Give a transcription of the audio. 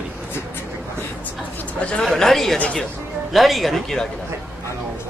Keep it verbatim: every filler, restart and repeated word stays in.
あ、じゃあなんかラリーができる。ラリーができるわけだ。あの。